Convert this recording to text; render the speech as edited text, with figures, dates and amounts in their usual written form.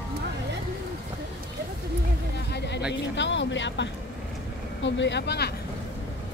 Ada ini, kamu mau beli apa? Mau beli apa nggak?